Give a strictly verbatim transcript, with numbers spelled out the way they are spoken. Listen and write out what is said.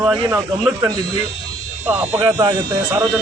ನಾವು ಗಮನಕ್ಕೆ ತಂದಿದ್ವಿ. ಆ, ಅಪಘಾತ ಆಗುತ್ತೆ, ಸಾರ್ವಜನಿಕ.